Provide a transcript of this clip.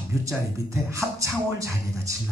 묘자리 밑에 합창홀 자리에다 질러.